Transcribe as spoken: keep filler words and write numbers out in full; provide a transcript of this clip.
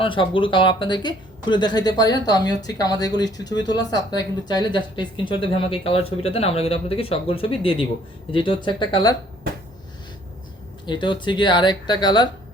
সবগুলো কালার আপনাদেরকে খুলে দেখাইতে পারি না। তো আমি হচ্ছে কি আমাদের এগুলো স্টিল ছবি তোলা আছে, আপনারা কিন্তু চাইলে জাস্ট একটা স্ক্রিনশট দিয়ে আমাকে এই কালার ছবিটা দেন, আমরা কিন্তু আপনাদেরকে সবগুলো ছবি দিয়ে দিব। যেটা হচ্ছে একটা কালার, এটা হচ্ছে গিয়ে আরেকটা কালার।